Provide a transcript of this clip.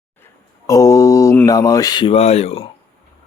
ওম নমঃ শিবায়।